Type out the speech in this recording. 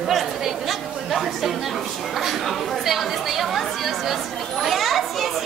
失礼いたします。なんかこれ抱っこしたくなる。そうですね。よしよしよし。よしよし。